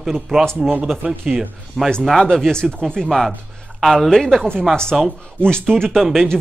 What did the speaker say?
Pelo próximo longo da franquia, mas nada havia sido confirmado. Além da confirmação, o estúdio também